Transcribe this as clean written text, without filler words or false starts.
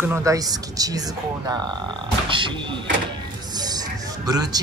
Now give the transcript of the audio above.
僕の大好きチーズコーナー。チーズ。ブルーチ。